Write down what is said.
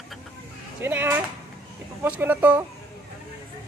Sige na ah. Ipopost ko na to.